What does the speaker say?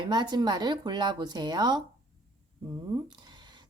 알맞은 말을 골라보세요.